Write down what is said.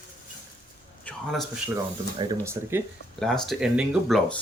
చాలా స్పెషల్గా ఉంటుంది ఐటమ్ వచ్చేసరికి. Last ending blouse.